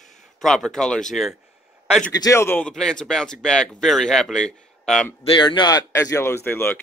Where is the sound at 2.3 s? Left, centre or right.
Left.